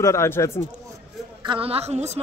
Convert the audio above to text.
Das einschätzen? Kann man machen, muss man.